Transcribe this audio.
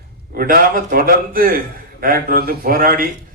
விடாமல் தொடர்ந்து டைரக்டர் வந்து போராடி.